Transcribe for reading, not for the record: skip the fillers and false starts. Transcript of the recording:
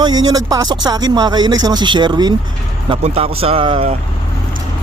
Yun yung nagpasok sa akin, mga kainags, ano, si Sherwin. Napunta ako sa